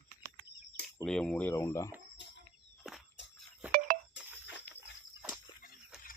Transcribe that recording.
குழியை மூடி ரவுண்டாக.